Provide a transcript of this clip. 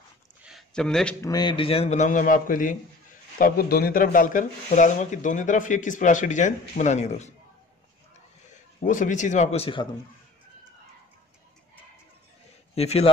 जब नेक्स्ट में डिजाइन बनाऊंगा मैं आपके लिए तो आपको दोनों तरफ डालकर बता दूंगा कि दोनों तरफ ये किस प्रकार से डिजाइन बनानी है दोस्तों, वो सभी चीज़ मैं आपको सिखा दूंगा। ये फिलहाल।